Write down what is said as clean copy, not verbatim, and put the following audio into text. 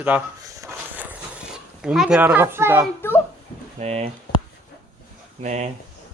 운폐하러 갑시다. 네. 네.